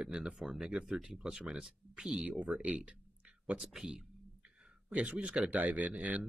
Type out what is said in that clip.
Written in the form negative 13 plus or minus p over 8. What's p? Okay, so we just got to dive in and